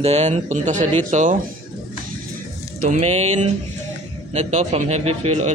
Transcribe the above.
Then, punta siya dito to main nito from heavy fuel oil.